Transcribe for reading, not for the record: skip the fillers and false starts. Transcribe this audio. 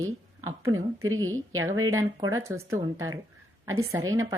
అప్పును తిరిగి ఎగవేయడానికి కూడా చూస్తూ ఉంటారు. అది సరైన.